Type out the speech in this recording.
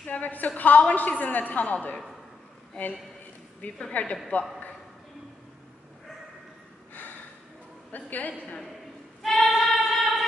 Whatever. So call when she's in the tunnel, dude. And be prepared to book. That's good, Tim.